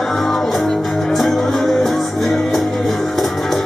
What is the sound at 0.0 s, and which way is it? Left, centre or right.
Music, centre.